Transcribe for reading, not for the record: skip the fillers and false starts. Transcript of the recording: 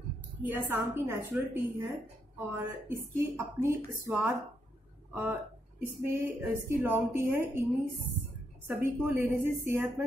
ये असम की natural T है और इसकी अपनी स्वाद, इसमें इसकी लॉन्ग टी है। इन्हीं सभी को लेने से सेहतमंद।